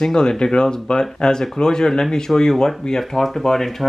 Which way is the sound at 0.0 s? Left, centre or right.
Centre.